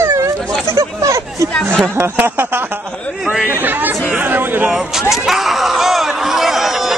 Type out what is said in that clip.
3, 2, 1.